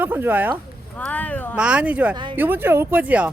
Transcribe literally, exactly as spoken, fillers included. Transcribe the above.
얼마큼 좋아요? 많이 좋아요. 이번 주에 올 거지요?